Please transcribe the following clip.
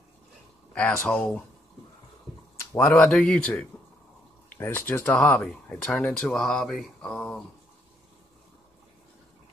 Asshole. Why do I do YouTube? It's just a hobby. It turned into a hobby.